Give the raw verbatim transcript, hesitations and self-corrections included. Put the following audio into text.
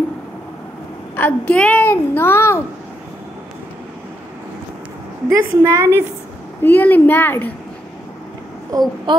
Again, no. This man is really mad. Oh, oh.